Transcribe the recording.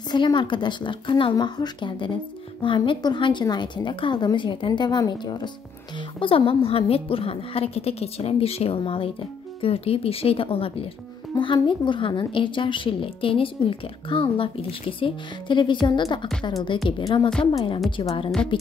Selam arkadaşlar, kanalıma hoş geldiniz. Muhammed Burhan cinayetinde kaldığımız yerden devam ediyoruz. O zaman Muhammed Burhan'ı harekete geçiren bir şey olmalıydı. Gördüğü bir şey de olabilir. Muhammed Burhan'ın Ercan Şilli, Deniz Ülker, Kaan Laf ilişkisi televizyonda da aktarıldığı gibi Ramazan Bayramı civarında bitti.